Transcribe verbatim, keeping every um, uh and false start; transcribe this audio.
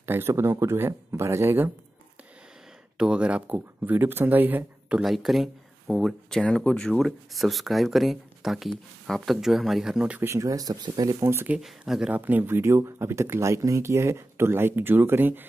ढाई सौ पदों को जो है भरा जाएगा। तो अगर आपको वीडियो पसंद आई है तो लाइक करें और चैनल को ज़रूर सब्सक्राइब करें ताकि आप तक जो है हमारी हर नोटिफिकेशन जो है सबसे पहले पहुंच सके। अगर आपने वीडियो अभी तक लाइक नहीं किया है तो लाइक जरूर करें।